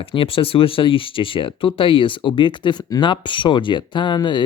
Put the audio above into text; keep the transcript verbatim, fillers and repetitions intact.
Nie przesłyszeliście się. Tutaj jest obiektyw na przodzie. Ten.